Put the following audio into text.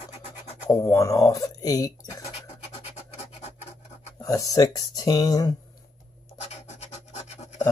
A 1 off 8, a 16, a